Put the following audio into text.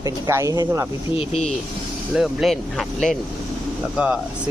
เป็นไกด์ให้สำหรับพี่ๆที่เริ่มเล่นหัดเล่น แล้วก็